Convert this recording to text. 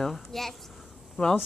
Yes. Well,